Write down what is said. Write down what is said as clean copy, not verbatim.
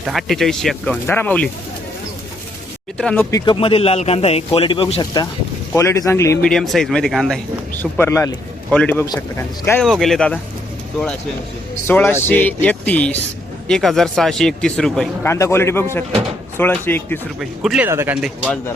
4851. धरा माऊली. मित्रांनो, पिकअपमध्ये लाल कांदा आहे. क्वालिटी बघू शकता, क्वालिटी चांगली, मीडियम साईजमध्ये कांदा आहे. सुपर लाल आहे. क्वालिटी बघू शकता कांद्याची. काय भाव गेले दादा? 1680. 1631, 1631 रुपये. कांदा क्वालिटी बघू शकता, 1631 रुपये. कुठले दादा कांदे?